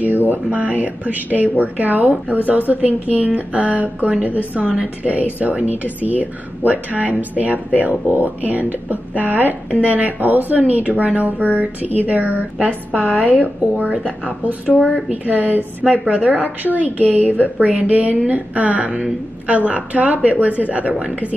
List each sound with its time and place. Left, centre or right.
0.0 s a woman's voice: right
14.7 s speech: centre
15.0 s speech: right
15.8 s a woman's voice: right